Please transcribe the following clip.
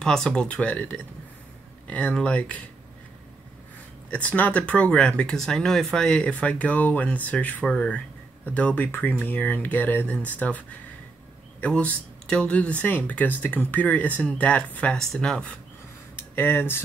Impossible to edit it. And like, it's not the program, because I know if I go and search for Adobe Premiere and get it and stuff, it will still do the same because the computer isn't that fast enough. And